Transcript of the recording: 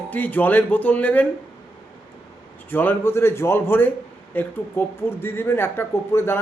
একটি জলের বোতল নেবেন, জলের বোতলে জল ভরে একটু কর্পূর দিয়ে দেবেন, একটা কর্পূরের দানা।